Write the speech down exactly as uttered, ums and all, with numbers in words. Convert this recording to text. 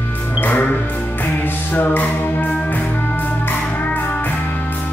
Hurt me so.